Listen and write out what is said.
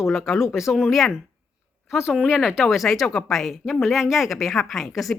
แล้วก็ลูกไปส่งโรงเรียน พอส่งโรงเรียนแล้วเจ้าไปไสเจ้าก็ไป ยามมื้อแลงยายก็ไปรับให้ ก็สิ